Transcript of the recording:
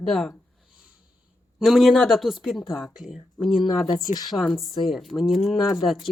Да. Но мені надо туз пентаклі, мені надо ці шанси, мені надо ті.